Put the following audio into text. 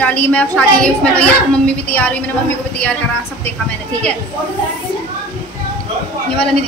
डाली मैं शादी उसमें, तो ये देखो मम्मी भी तैयार हुई, मैंने मम्मी को भी तैयार करा, सब देखा मैंने, ठीक है। ये वाला नहीं।